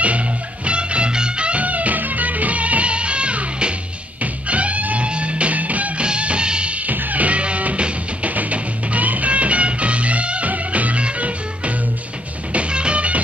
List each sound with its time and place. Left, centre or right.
0.0 s music: right
6.9 s music: right